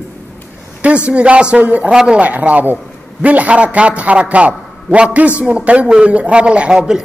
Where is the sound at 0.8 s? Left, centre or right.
Right.